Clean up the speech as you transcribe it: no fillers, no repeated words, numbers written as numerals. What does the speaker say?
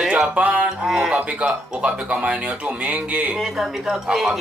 Japan, ukapika maeneo tu mingi. Nikapika kwingi.